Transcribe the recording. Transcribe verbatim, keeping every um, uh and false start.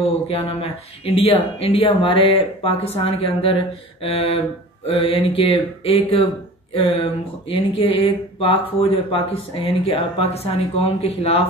क्या नाम है, इंडिया इंडिया हमारे पाकिस्तान के अंदर यानी कि एक यानी कि एक पाक फ़ौज पाकिस्तान यानी कि पाकिस्तानी कौम के ख़िलाफ़।